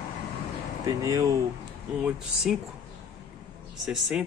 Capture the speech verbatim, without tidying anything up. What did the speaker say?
Pneu cento e oitenta e cinco, sessenta.